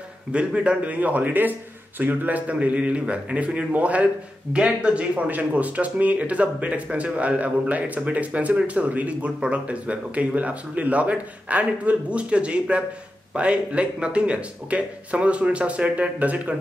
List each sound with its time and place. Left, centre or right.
0.3 s a man's voice: right